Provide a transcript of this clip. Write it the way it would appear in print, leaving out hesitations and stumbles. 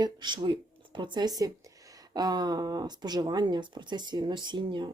Шви в процесі споживання, в процесі носіння.